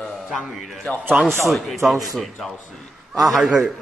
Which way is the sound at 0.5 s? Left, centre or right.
Centre.